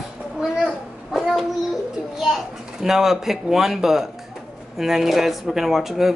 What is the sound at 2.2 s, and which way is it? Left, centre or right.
Speech, centre.